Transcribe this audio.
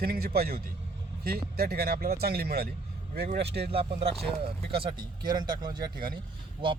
Thinning जी पाहिजे होती ही त्या ठिकाणी आपल्याला चांगली मिळाली. वेगवेगळ्या स्टेजला आपण द्राक्ष पिकासाठी केरन टेक्नॉलॉजी या ठिकाणी.